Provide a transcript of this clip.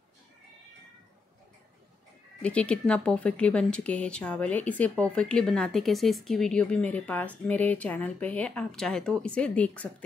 देखिए कितना परफेक्टली बन चुके हैं चावल है। इसे परफेक्टली बनाते कैसे, इसकी वीडियो भी मेरे चैनल पे है, आप चाहे तो इसे देख सकते हैं।